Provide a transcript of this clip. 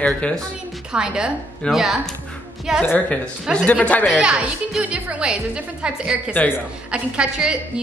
Air kiss. I mean, kind of. You know? Yeah. Yeah. It's an air kiss. It's a different type of air kiss. Yeah, you can do it different ways. There's different types of air kisses. There you go. I can catch it.